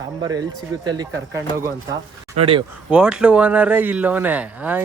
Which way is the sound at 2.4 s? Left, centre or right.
Centre.